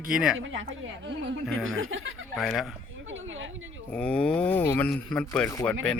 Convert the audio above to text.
กี้เนี่ย มันอย่างเขาแย่ เออนะไปแล้ว โอ้มันเปิดขวดเป็น